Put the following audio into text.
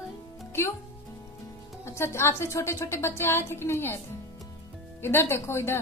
क्यों? अच्छा, आपसे छोटे छोटे बच्चे आए थे कि नहीं आए थे? इधर देखो, इधर।